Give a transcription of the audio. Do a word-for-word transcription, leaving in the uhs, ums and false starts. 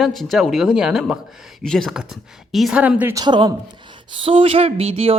진짜 우리가 흔히 아는 막 유재석 같은 이 사람들처럼 소셜 미디어.